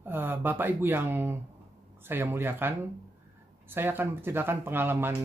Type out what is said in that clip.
Bapak Ibu yang saya muliakan, saya akan menceritakan pengalaman.